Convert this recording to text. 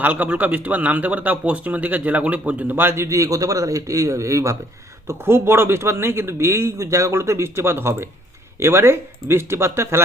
হালকা ফুলকা বৃষ্টিপাত নামতে পারে, তাও পশ্চিমের দিকে জেলাগুলি পর্যন্ত, বা যদি এগোতে পারে তাহলে এইভাবে। তো খুব বড় বৃষ্টিপাত নেই, কিন্তু এই জায়গাগুলোতে বৃষ্টিপাত হবে। এবারে বৃষ্টিপাতটা ফেলা।